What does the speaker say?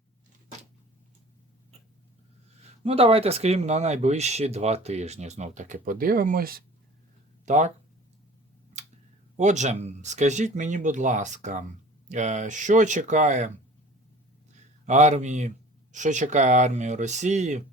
Ну, давайте, скажімо, на найближчі 2 тижні. Знов таки подивимось. Так. Отже, скажіть мені, будь ласка, що чекає армію Росії?